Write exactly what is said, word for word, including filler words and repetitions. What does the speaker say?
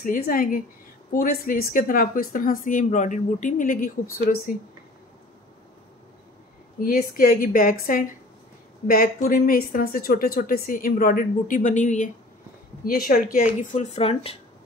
Sleeves आएंगे। पूरे sleeves के अंदर आपको इस तरह से ये एम्ब्रॉयडर्ड बूटी मिलेगी खूबसूरत सी। ये इसकी आएगी back side. Back पूरे में इस तरह से छोटे छोटे सी एम्ब्रॉयडर्ड बूटी बनी हुई है। ये शर्ट की आएगी फुल फ्रंट।